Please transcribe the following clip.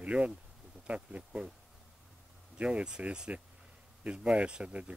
Лен. Это так легко делается, если избавиться от этих.